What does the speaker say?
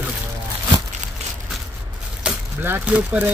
Black के ऊपर।